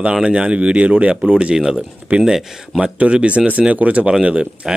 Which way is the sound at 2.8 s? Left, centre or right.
Right.